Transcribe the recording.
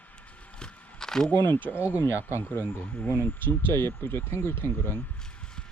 요거는 조금 약간 그런데 요거는 진짜 예쁘죠. 탱글탱글한.